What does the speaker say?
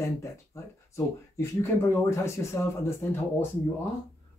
That, right? So if you can prioritize yourself, understand how awesome you are,